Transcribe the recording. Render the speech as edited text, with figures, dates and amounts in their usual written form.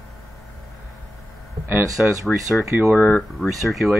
And it says recirculation